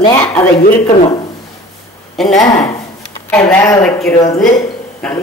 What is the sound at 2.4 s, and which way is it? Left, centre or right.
A woman's voice, centre.